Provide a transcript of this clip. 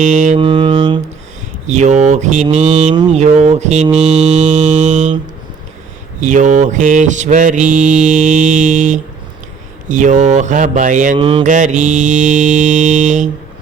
யோகினீம் Yogini Yogeswari யோகபயங்கரி.